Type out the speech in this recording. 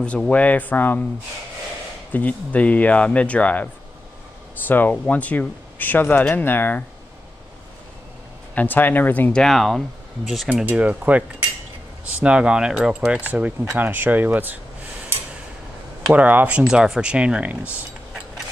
Moves away from the mid-drive. So once you shove that in there and tighten everything down, I'm just going to do a quick snug on it real quick so we can kind of show you what our options are for chain rings.